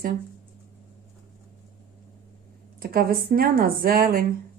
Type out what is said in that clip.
Така весняна зелень.